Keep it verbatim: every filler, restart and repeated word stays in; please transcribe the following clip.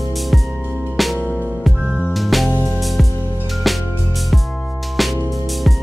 (no speech)